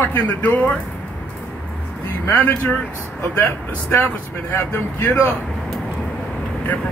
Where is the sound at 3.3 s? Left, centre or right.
Left.